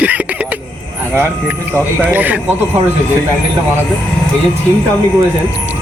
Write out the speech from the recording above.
আর পেটে কত কত খরচ হয়েছে এই প্যান্ডেলটা বানাতে? এই যে থিমটা আপনি করেছেন।